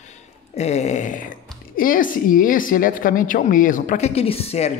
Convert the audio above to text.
Esse e esse eletricamente é o mesmo. Para que que ele serve?